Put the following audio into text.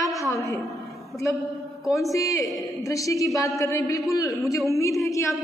भाव है, मतलब कौन से दृश्य की बात कर रहे हैं। बिल्कुल मुझे उम्मीद है कि आप।